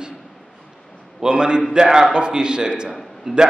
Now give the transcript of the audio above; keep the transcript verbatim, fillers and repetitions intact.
Waman iddacaa, qofkii sheegta.